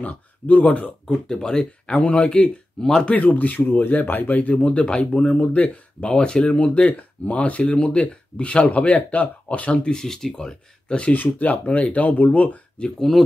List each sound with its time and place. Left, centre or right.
0.0 s speech: left
1.0 s speech: centre
2.0 s speech: left
2.8 s speech: centre
3.1 s speech: left
6.0 s speech: centre
6.6 s speech: left
9.8 s speech: centre
10.3 s speech: left
11.1 s speech: left
11.6 s speech: left
13.1 s speech: centre